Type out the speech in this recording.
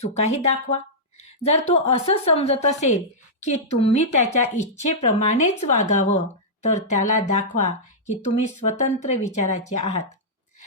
चुकाही दाखवा. जर तो असं समजत असेल की तुम्ही त्याच्या इच्छेप्रमाणेच वागावं, तर त्याला दाखवा की तुम्ही स्वतंत्र विचाराचे आहात.